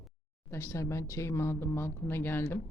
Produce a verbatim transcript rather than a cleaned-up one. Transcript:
Arkadaşlar ben çayımı aldım, balkona geldim.